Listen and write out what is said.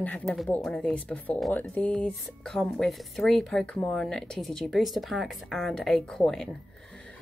Have never bought one of these before. These come with 3 Pokemon TCG booster packs and a coin.